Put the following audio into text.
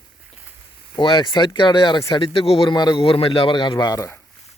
ও এক সাইড কাটে আর এক সাইডতে গোবর মারে, গোবর মারলে আবার ঘাস বার হয়।